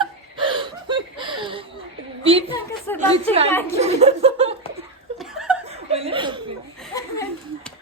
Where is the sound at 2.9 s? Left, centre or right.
Centre.